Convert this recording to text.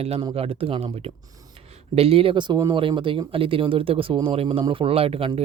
എല്ലാം നമുക്ക് അടുത്ത് കാണാൻ പറ്റും. ഡൽഹിയിലൊക്കെ സൂ എന്ന് പറയുമ്പോഴത്തേക്കും അല്ലെങ്കിൽ തിരുവനന്തപുരത്തൊക്കെ സൂ എന്ന് പറയുമ്പോൾ നമ്മൾ ഫുള്ളായിട്ട് കണ്ടു.